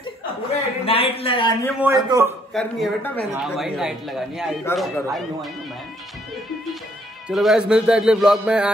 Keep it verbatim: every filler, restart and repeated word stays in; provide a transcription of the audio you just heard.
Night लगानी है मोए तो करनी है बेटा, मेहनत। हाँ भाई नाइट लगानी है। करो करो। I know I know man. चलो गाइस मिलते हैं अगले व्लॉग में।